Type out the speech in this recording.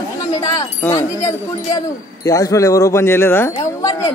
ఈ హాస్పిటల్ ఎవరు ఓపెన్ చేయలేదా? ఎవరు.